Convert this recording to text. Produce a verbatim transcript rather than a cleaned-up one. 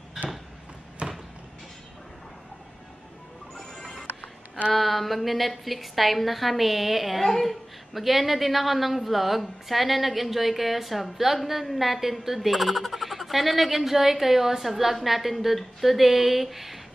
Uh, magne-Netflix time na kami and mag-end na din ako ng vlog. Sana nag-enjoy kayo sa vlog na natin today. Sana nag-enjoy kayo sa vlog natin today.